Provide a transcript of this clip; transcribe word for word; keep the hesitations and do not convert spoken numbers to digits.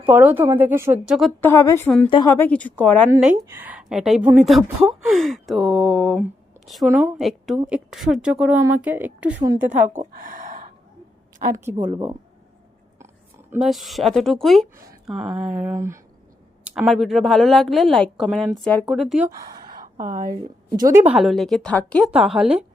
পরেও তোমাদেরকে সহ্য করতে হবে, শুনতে হবে, কিছু করার নেই, এটাই ভণিতব্য। তো শোনো, একটু একটু সহ্য করো আমাকে, একটু শুনতে থাকো, আর কি বলবো, ব্যাস এতটুকুই। আর আমার ভিডিওটা ভালো লাগলে like, comment and share করে দিও। আর যদি ভালো লেগে থাকে তাহলে।